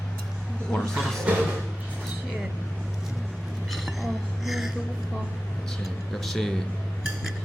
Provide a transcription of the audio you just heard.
뭐를 썰었어? 예. 아, 너무 배고파. 그치. 역시.